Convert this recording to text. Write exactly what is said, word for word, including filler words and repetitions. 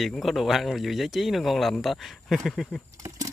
Gì cũng có đồ ăn mà vừa giải trí nó ngon lành ta.